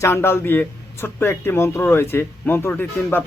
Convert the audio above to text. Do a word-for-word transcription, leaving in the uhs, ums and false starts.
চান্ডাল দিয়ে ছোট্ট একটি মন্ত্র রয়েছে, মন্ত্রটি তিনবার।